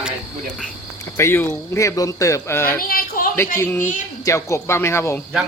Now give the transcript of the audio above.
ไปอยู่กรุงเทพโดนเติบ นี่ไงโค้ก ได้กินแจ่วกบบ้างไหมครับผม ยัง